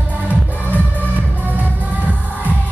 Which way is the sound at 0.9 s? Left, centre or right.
Right.